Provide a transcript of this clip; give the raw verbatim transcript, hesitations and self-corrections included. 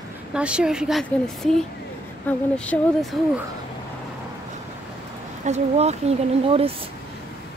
Not sure if you guys are gonna see. I'm gonna show this. Ooh. As we're walking, you're gonna notice.